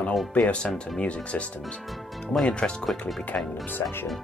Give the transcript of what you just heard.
On old Beocenter music systems, and my interest quickly became an obsession.